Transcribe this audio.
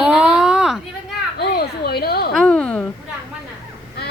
นี่มันงาม โอ้สวยเด้อ เออ ผู้ดังมันอ่ะ